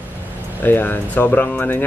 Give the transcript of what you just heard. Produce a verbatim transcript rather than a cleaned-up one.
Ayan, sobrang ano niya.